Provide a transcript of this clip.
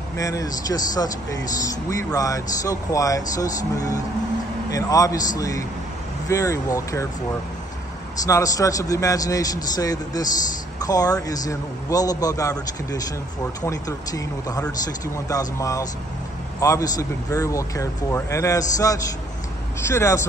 Man, it is just such a sweet ride, so quiet, so smooth, and obviously very well cared for. It's not a stretch of the imagination to say that this car is in well above average condition for 2013 with 161,000 miles. Obviously been very well cared for, and as such, should have some